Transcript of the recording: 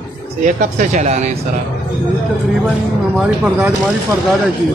ये कब से चला रहे हैं सर आप? ये तकरीबन हमारी परदादा की।